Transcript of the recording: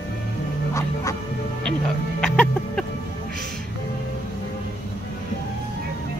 Hello.